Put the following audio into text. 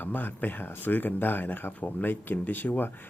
มารถไปหาซื้อกันได้นะครับผมในกลิ่นที่ชื่อว่า